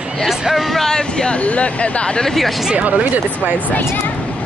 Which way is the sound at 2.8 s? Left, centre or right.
Right.